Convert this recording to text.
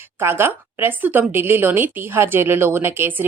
కాగా ప్రస్తుతం ఢిల్లీలోని తీహార్ జైలులో ఉన్న కేజ్రీవాల్.